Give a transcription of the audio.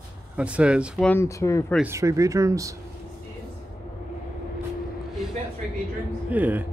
I'd say it's 1, 2, probably 3 bedrooms. There's about 3 bedrooms. Yeah.